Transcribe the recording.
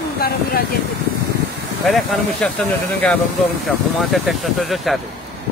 Onlara müraciət edin. Fərəh xanımın şəxsən özünün qəbulunda olmuşam. Humanitar təşkilatı özü sədri.